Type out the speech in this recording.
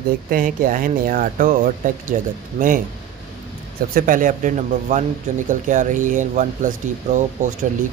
देखते हैं क्या है नया ऑटो और टेक जगत में। सबसे पहले अपडेट नंबर 1 जो निकल के आ रही है, OnePlus D Pro poster leak।